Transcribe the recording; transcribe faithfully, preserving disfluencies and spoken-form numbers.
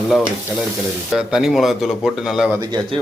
நல்லா ஒரு கிளறு கிளறி தனி மிளகாத்தூளை போட்டு நல்லா வதக்கியாச்சு.